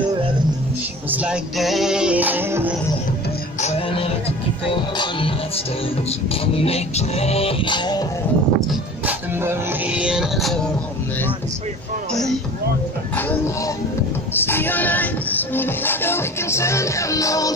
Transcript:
She was like, damn, boy, I never took you for a one night stand. She told me make plans, nothing but me and a little romance. See your nights, maybe later we can turn down all.